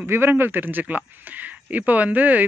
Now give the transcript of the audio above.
விவரங்கள் தெரிஞ்சுக்கலாம். இப்போ வந்து.